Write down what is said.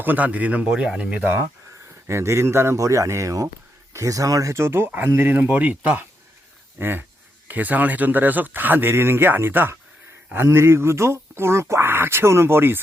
무조건 다 내리는 벌이 아닙니다. 예, 내린다는 벌이 아니에요. 개상을 해줘도 안 내리는 벌이 있다. 예, 개상을 해준다 해서 다 내리는 게 아니다. 안 내리고도 꿀을 꽉 채우는 벌이 있어요.